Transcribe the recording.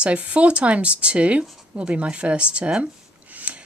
So 4 times 2 will be my first term.